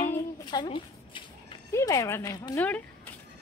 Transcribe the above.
ᱪᱮᱫ ᱵᱟᱭ ᱵᱟᱲᱟᱭ ᱱᱩᱲ᱾